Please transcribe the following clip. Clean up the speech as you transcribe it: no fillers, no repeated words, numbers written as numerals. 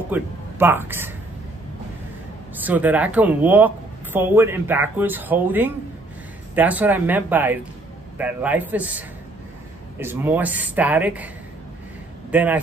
Awkward box so that I can walk forward and backwards holding. That's what I meant by that life is more static than I